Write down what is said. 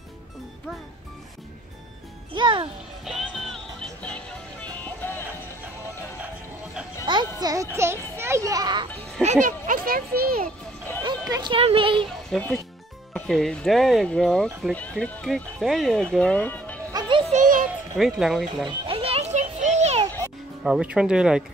But yo. Also takes so yeah. And I can see it. And picture me. Okay, there you go. Click, click, click. There you go. I can see it. Wait lang, wait lang. I can see it. Oh, which one do you like?